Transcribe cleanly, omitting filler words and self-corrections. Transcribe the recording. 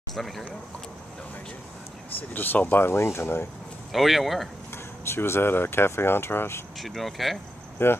Let me hear you. No, not yet. I just saw Bai Ling tonight. Oh yeah, where? She was at a Cafe Entourage. She doing okay? Yeah.